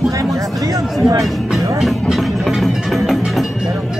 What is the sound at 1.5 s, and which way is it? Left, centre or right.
Music, centre.